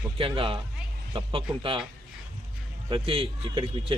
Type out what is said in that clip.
ముఖ్యంగా తప్పకుండా ప్రతి ఇక్కడికి విచ్చే.